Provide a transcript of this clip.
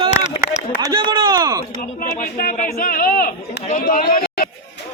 आगे बढ़ो.